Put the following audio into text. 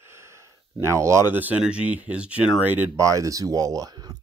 Now, a lot of this energy is generated by the Zoowala.